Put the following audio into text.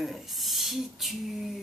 Si tu